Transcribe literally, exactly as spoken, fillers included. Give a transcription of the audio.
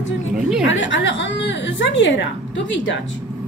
No nie. Ale, ale on zabiera, to widać.